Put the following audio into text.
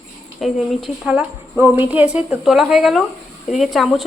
এই যে মিঠির থালা, ও মিঠি এসে তোলা হয়ে গেল। এদিকে চামচ।